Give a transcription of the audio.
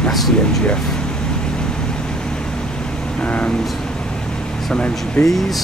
Nasty MGF. And some MGBs.